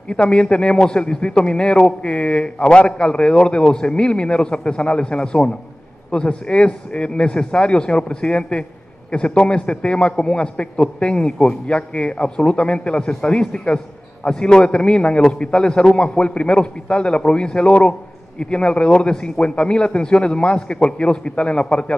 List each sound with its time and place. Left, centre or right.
0.1 s a man's voice: left